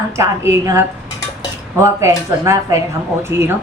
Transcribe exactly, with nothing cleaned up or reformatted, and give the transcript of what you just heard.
างจานเองนะครับ เพราะว่าแฟนส่วนมากแฟนจะทำโอทีเนาะ